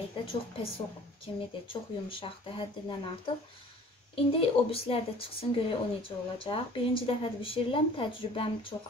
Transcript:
Də çox pesok kimidir, çox yumşaqdır, həddindən artıq. İndi o birisilər də çıxsın, görək o necə olacaq. Birinci dəfədir bişirirəm, təcrübəm çox.